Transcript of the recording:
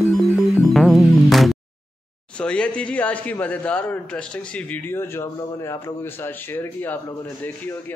सो ये थी जी आज की मज़ेदार और इंटरेस्टिंग सी वीडियो जो हम लोगों ने आप लोगों के साथ शेयर की, आप लोगों ने देखी होगी।